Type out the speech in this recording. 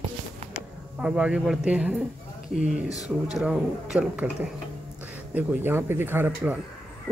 अब आगे बढ़ते हैं कि सोच रहा हूँ, चलो करते हैं। देखो यहाँ पे दिखा रहा प्लान।